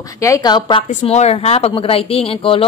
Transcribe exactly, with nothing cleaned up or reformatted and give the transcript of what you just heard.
Kaya ikaw, practice more ha pag mag-writing and color.